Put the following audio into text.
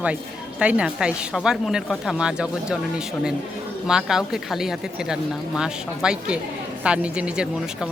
সবাই, তাই না? তাই সবার মনের কথা মা জগৎজননী শোনেন। মা কাউকে খালি হাতে ফেরান না, মা সবাইকে তার নিজের নিজের মনস্কামনা।